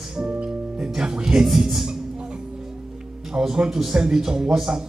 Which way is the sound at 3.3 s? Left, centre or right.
Centre.